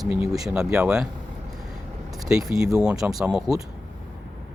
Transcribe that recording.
Zmieniły się na białe. W tej chwili wyłączam samochód.